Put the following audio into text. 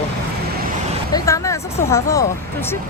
일단은 숙소 가서 좀 씻고.